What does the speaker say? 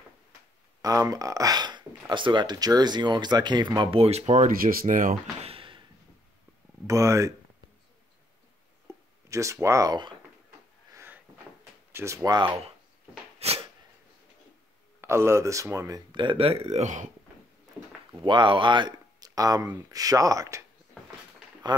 I still got the jersey on because I came from my boy's party just now. But just wow. Just wow. I love this woman. Oh, wow. I'm shocked.